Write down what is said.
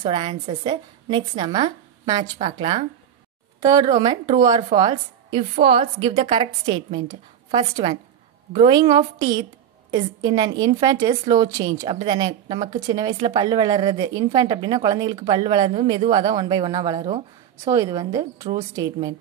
Answers. Next நம்ம match பார்க்கலாம். Third Roman, true or false. If false, give the correct statement. First one, growing of teeth is in an infant is slow change. அப்படி தானே? நமக்கு சின்ன வயசில் பல்லு வளர்றது, இன்ஃபேண்ட் அப்படின்னா குழந்தைகளுக்கு பல்லு வளர்றது மெதுவாக தான் ஒன் பை ஒன்னாக வளரும். ஸோ இது வந்து ட்ரூ ஸ்டேட்மெண்ட்.